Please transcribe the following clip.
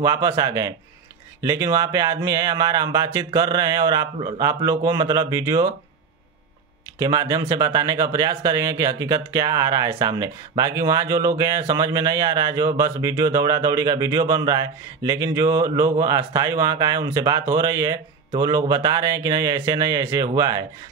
वापस आ गए। लेकिन वहाँ पे आदमी है हमारा, हम बातचीत कर रहे हैं और आप लोग को मतलब वीडियो के माध्यम से बताने का प्रयास करेंगे कि हकीकत क्या आ रहा है सामने। बाकी वहाँ जो लोग हैं समझ में नहीं आ रहा है, जो बस वीडियो दौड़ा दौड़ी का वीडियो बन रहा है, लेकिन जो लोग अस्थाई वहाँ का है उनसे बात हो रही है तो वो लोग बता रहे हैं कि नहीं ऐसे नहीं ऐसे हुआ है।